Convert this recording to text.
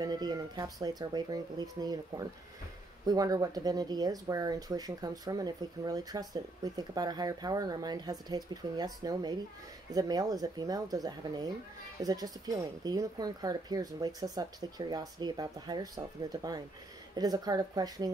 Divinity and encapsulates our wavering belief in the unicorn. We wonder what divinity is, where our intuition comes from, and if we can really trust it. We think about a higher power and our mind hesitates between yes, no, maybe. Is it male? Is it female? Does it have a name? Is it just a feeling? The unicorn card appears and wakes us up to the curiosity about the higher self and the divine. It is a card of questioning.